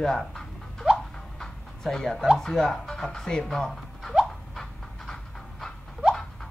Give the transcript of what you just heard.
ໃສ່ຢາຕ້ານເຊື້ອອັກເສບເນາະ.